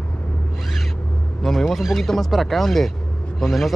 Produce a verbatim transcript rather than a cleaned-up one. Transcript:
Nos movimos un poquito más para acá donde, donde no está.